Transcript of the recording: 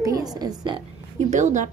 Is that you build up.